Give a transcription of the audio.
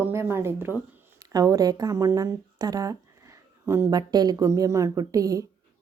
ಗೊಂಬೆ ಮಾಡಿದರು ಅವರೇ, ಕಾಮಣ್ಣನ ಥರ ಒಂದು ಬಟ್ಟೆಯಲ್ಲಿ ಗೊಂಬೆ ಮಾಡಿಬಿಟ್ಟು.